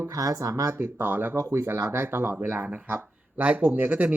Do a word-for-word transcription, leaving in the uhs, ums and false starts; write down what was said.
ลูกค้าสามารถติดต่อแล้วก็คุยกับเราได้ตลอดเวลานะครับไลน์กลุ่มเนี่ยก็จะมี